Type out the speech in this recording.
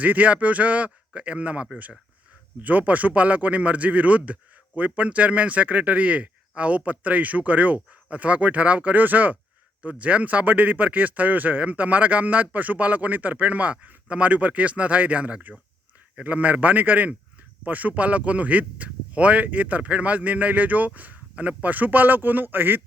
મરજીથી આપ્યો છે કે એમનામ આપ્યો છે? જો પશુપાલકોની મરજી વિરુદ્ધ કોઈપણ ચેરમેન સેક્રેટરીએ આવો પત્ર ઇસ્યુ કર્યો અથવા કોઈ ઠરાવ કર્યો છે, તો જેમ સાબરડેરી પર કેસ થયો છે એમ તમારા ગામના જ પશુપાલકોની તરફેણમાં તમારી ઉપર કેસ ના થાય એ ધ્યાન રાખજો. એટલે મહેરબાની કરીને પશુપાલકોનું હિત હોય એ તરફેણમાં જ નિર્ણય લેજો અને પશુપાલકોનું અહિત.